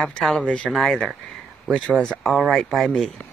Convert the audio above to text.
Television either, which was all right by me.